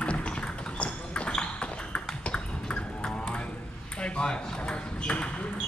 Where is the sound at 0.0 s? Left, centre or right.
Left.